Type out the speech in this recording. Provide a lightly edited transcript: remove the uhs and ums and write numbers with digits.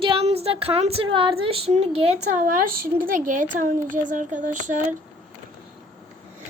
Videomuzda Counter vardı. Şimdi GTA var. Şimdi de GTA oynayacağız arkadaşlar.